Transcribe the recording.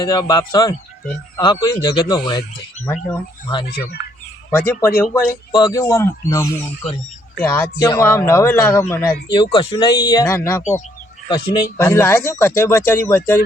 બાપ છો ને, આ કોઈ જગતમાં હોય જ નહીં. મને માની શકો. પછી પડી એવું પડે. પગે આમ નમું આમ કરે. તે આજ છે હું આમ નવે લાગે મને આજ. એવું કશું નહીં યાર. ના ના, કોક કશું નહીં. પછી લાવે છે કચરી બચરી બચરી.